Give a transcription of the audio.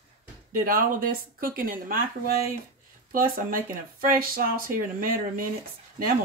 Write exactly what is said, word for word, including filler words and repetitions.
Did all of this cooking in the microwave. Plus, I'm making a fresh sauce here in a matter of minutes. Now I'm gonna